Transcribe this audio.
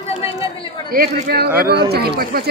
1 रुपया। अरे। और चाहिए 5 5।